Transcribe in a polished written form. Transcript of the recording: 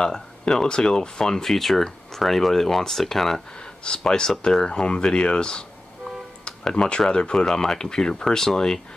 You know, it looks like a little fun feature for anybody that wants to kind of spice up their home videos. I'd much rather put it on my computer personally.